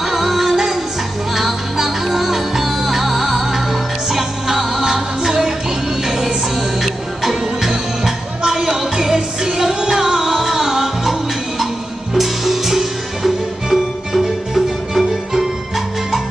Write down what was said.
咱双人啊，双人袂记的是对，哎哟，结成啊对。